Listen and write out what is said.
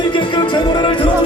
있게끔 제 노래를 들어주세요.